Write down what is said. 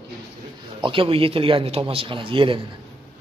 Aka, bu yetilganini tomosha qilasiz, yelinini.